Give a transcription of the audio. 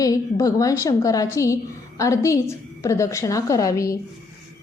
भगवान शंकराची अर्धीच प्रदक्षिणा करावी.